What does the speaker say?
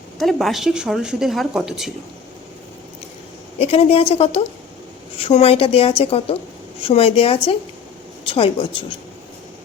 তাহলে বার্ষিক সরল সুদের হার কত ছিল? এখানে দেওয়া আছে কত? সময়টা দেওয়া আছে কত? সময় দেওয়া আছে 6 বছর।